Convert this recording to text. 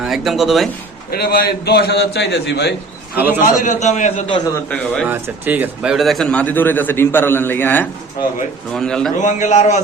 একদম কত ভাই? এটা ভাই 10,000 চাইতেছি ভাই। আলোচনা মাদিটার দামই আছে 10,000 টাকা ভাই। আচ্ছা ঠিক আছে ভাই, ওটা দেখছেন মাদি দৌড়াইতেছে ডিম পাড়ালেন লেগে। হ্যাঁ হ্যাঁ ভাই, রোমান গালটা। রোমান গেল আরো।